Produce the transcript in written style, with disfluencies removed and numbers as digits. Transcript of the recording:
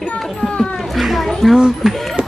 No.